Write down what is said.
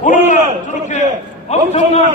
오늘날 저렇게 엄청난.